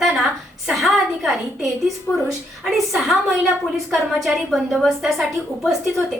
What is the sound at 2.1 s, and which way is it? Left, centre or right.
Speech, left.